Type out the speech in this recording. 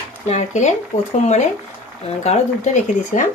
নারকেলের প্রথম মানে গাঢ় দুধটা রেখে দিয়েছিলাম।